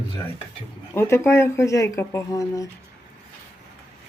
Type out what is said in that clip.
Зайка ти в мене. Отака я хазяйка погана.